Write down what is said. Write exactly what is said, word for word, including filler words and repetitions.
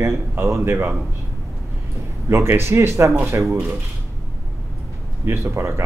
Bien a dónde vamos. Lo que sí estamos seguros, y esto para acá.